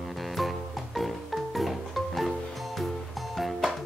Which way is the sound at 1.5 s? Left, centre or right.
Centre.